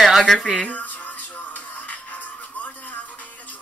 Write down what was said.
Choreography.